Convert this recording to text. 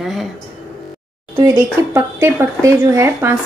है। तो ये देखिए पकते पकते जो है 5